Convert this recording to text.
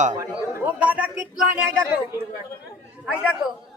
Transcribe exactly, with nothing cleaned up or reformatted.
ও গাদা কিচ্ছু হয় না, এই দেখো, এই দেখো।